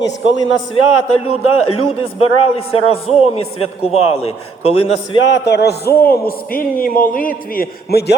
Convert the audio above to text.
Коли на свято люди збиралися разом і святкували, коли на свято разом у спільній молитві ми